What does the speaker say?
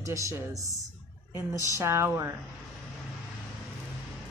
Dishes, in the shower.